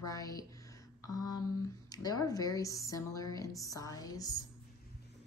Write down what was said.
Right. They are very similar in size.